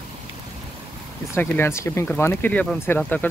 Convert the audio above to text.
इस तरह की लैंडस्केपिंग करवाने के लिए आप हमसे रब्ता कर।